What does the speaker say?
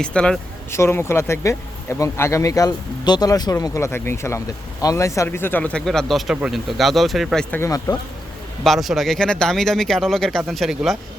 নিচতলার শোরুমও খোলা থাকবে এবং আগামীকাল দোতলার শোরুমও খোলা থাকবে ইনশাল্লাহ। আমাদের অনলাইন সার্ভিসও চালু থাকবে রাত 10টা পর্যন্ত। গাদোয়াল শাড়ির প্রাইস থাকবে মাত্র 1200 টাকা। এখানে দামি দামি ক্যাটালগের কাতান শাড়িগুলো।